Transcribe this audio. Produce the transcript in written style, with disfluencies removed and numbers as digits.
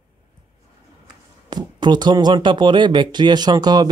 প্রথম ঘন্টা পরে ব্যাকটেরিয়ার সংখ্যা হবে।